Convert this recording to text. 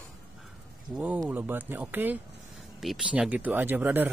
Wow, lebatnya oke. Tipsnya gitu aja, brother.